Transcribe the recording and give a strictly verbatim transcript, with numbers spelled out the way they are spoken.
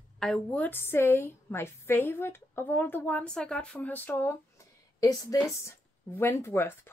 I would say my favorite of all the ones I got from her store is this Wentworth.